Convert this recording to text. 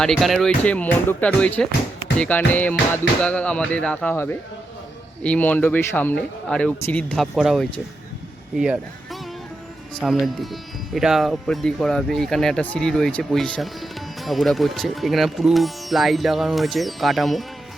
আর এখানে রয়েছে মণ্ডপটা রয়েছে, যেখানে মা দুর্গা আমাদের রাখা হবে এই মণ্ডপের সামনে। আর সিঁড়ির ধাপ করা হয়েছে এই আর সামনের দিকে, এটা উপরের দিকে করা হবে। এখানে একটা সিঁড়ি রয়েছে, পজিশন ঠাকুরা করছে। এখানে পুরো প্লাই লাগানো হয়েছে কাঠামো।